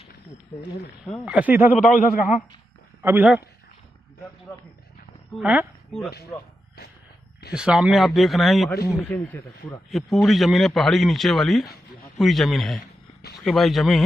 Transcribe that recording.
ऐसे इधर से बताओ, इधर से कहाँ? अब इधर हैं? पूरा। ये सामने आप देख रहे हैं, ये नीचे नीचे तक पूरा। ये पूरी ज़मीन है, पहाड़ी के नीचे वाली पूरी ज़मीन है। उसके बाद ज़मीन।